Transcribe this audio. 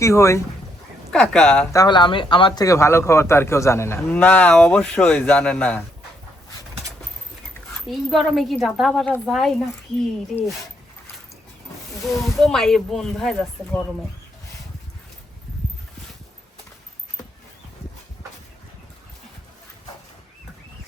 কি হই? কাকা। তাহলে আমি আমার থেকে ভালো খবর তো আর কেউ জানে না। না, অবশ্যই জানে না। এই গরমে কি রাধা বাড়া যায় না কি রে? ঘুম তো মাইয়ে বন্ধ হয়ে যাচ্ছে গরমে।